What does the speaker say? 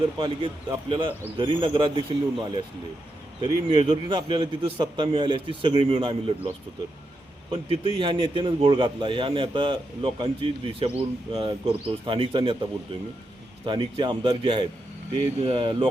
नगरपालिकेत आपल्याला जरी नगराध्यक्ष निवडून आले असले तरी मेजॉरिटीनं आपल्याला तिथं सत्ता मिळाली असती, सगळे मिळून आम्ही लढलो असतो तर. पण तिथंही ह्या नेत्यानंच घोळ घातला. ह्या नेता लोकांची दिशाभूल करतो. स्थानिकचा नेता बोलतोय मी, स्थानिकचे आमदार जे आहेत ते.